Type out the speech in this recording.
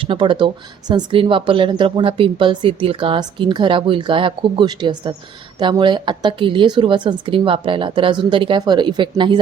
पडतो. सनस्क्रीन वापरल्यानंतर पुन्हा पिंपल्स येतील का, स्किन खराब होईल का, ह्या खूप गोष्टी असतात. त्यामुळे आत्ता केली आहे सुरुवात सनस्क्रीन वापरायला, तर अजून तरी काय इफेक्ट नाही.